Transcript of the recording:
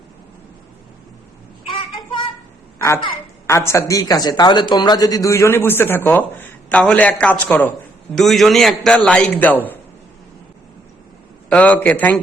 আচ্ছা, ঠিক আছে। তাহলে তোমরা যদি দুইজনই বুঝতে থাকো, তাহলে এক কাজ করো, দুইজনই একটা লাইক দাও। Okay, thank.